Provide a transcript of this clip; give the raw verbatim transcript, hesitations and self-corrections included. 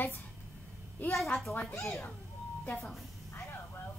You guys have to like the video. Definitely. I know, bro.